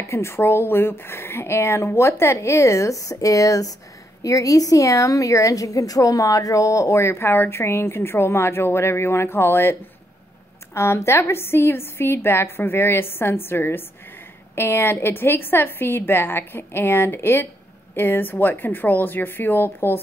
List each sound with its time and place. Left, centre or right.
0.0 s a woman's voice: left